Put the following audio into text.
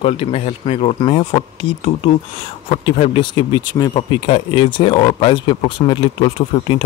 Quality में, health में, growth में है। 42 to 45 days के बीच में पपी का एज है और प्राइस भी अप्रोक्सीमेटली 12 to 15।